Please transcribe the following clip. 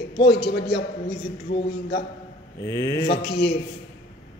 Point ebadde ya ku withdrawinga kuva Kiev.